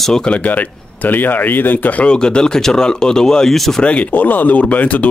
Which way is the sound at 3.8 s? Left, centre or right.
Left.